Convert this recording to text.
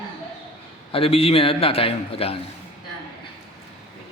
અરે, બીજી મહેનત ના થાય એમ બધાને.